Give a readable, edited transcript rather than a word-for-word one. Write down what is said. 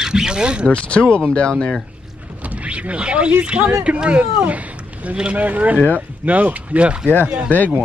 What is it? There's two of them down there. Oh, he's coming. American red. Oh. Is it American red? Yeah. No. Yeah. Yeah, big one.